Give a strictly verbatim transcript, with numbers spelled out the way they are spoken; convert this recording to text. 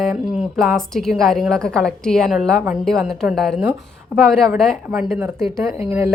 പ്ലാസ്റ്റിക്കും കാര്യങ്ങളൊക്കെ കളക്ട് ചെയ്യാനുള്ള വണ്ടി വന്നിട്ടുണ്ടായിരുന്നു. അപ്പോൾ അവരവിടെ വണ്ടി നിർത്തിയിട്ട് ഇങ്ങനെ.